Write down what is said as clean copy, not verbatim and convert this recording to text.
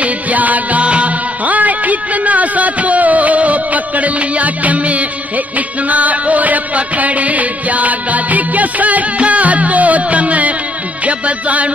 जागा। हाँ इतना सा तो पकड़ लिया कि मैं इतना और पकड़ जागा। के सच्चा तो तन जब जान।